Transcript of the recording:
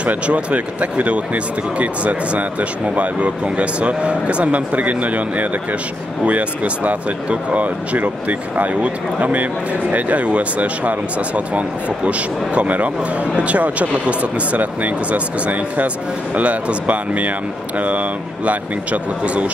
Svéd Zsolt vagyok, a tech videót nézitek a 2017-es Mobile World Congress-ről. Kezemben pedig egy nagyon érdekes új eszközt láthattok, a Giroptic iO-t, ami egy iOS-es 360 fokos kamera. Hogyha csatlakoztatni szeretnénk az eszközeinkhez, lehet az bármilyen Lightning csatlakozós.